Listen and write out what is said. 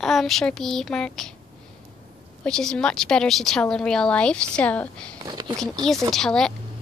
Sharpie mark, which is much better to tell in real life, so you can easily tell it.